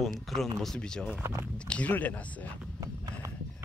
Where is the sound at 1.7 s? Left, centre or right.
Left.